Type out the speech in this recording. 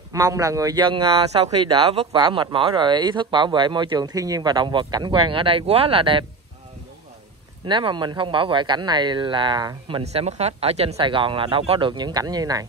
Mong là người dân sau khi đỡ vất vả mệt mỏi rồi ý thức bảo vệ môi trường thiên nhiên và động vật, cảnh quan ở đây quá là đẹp. Nếu mà mình không bảo vệ cảnh này là mình sẽ mất hết. Ở trên Sài Gòn là đâu có được những cảnh như này.